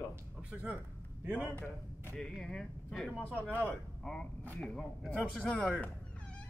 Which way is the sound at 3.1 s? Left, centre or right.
Centre.